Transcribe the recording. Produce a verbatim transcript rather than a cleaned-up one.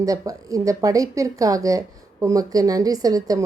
இந்த ப இந்த படைப்பிற்காக உமக்கு நன்றி செலுத்த.